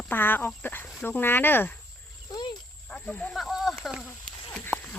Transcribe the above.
ปลาออกลงนาเด้อ เอา